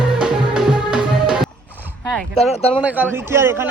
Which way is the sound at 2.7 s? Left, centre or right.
Centre.